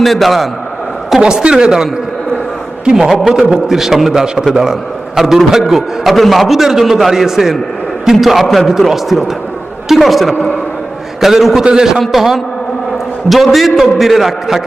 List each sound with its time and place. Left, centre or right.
0.0 s a man's voice: centre
1.2 s a man's voice: centre
2.9 s a man's voice: centre